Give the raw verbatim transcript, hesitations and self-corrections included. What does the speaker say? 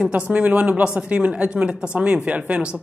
تصميم ال OnePlus ثلاثة من أجمل التصاميم في ألفين وستة.